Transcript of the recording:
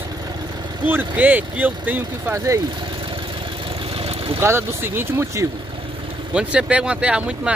Por que que eu tenho que fazer isso? Por causa do seguinte motivo. Quando você pega uma terra muito